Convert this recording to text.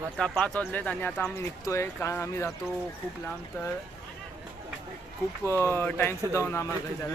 आता 5 वाजलेत आणि आता आम्ही निघतोय, कारण आम्ही जातो खूप लांब, तर खूप टाईमसुद्धा होणार आम्हाला घरी जायला.